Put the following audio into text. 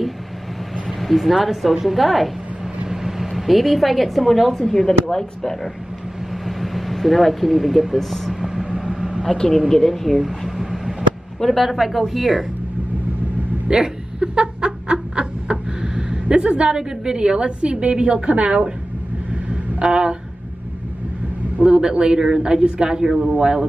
He's not a social guy. Maybe if I get someone else in here that he likes better. So now I can't even get this. I can't even get in here. What about if I go here? There. This is not a good video. Let's see, maybe he'll come out a little bit later. And I just got here a little while ago.